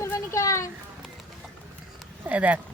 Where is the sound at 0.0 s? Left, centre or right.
Left.